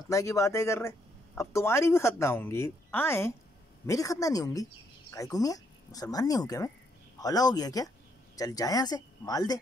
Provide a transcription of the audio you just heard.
खतना की बातें कर रहे, अब तुम्हारी भी खतना होंगी। आए, मेरी खतना नहीं होंगी? काय को मियाँ, मुसलमान नहीं हूँ क्या मैं? हौला हो गया क्या? चल जा यहाँ से, माल दे।